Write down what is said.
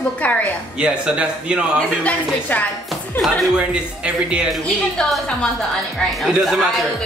Boukhari. Yeah, so that's, you know, I'll be wearing this. I'll be wearing this every day of the week. Even though it's a mother on it right now. It doesn't matter.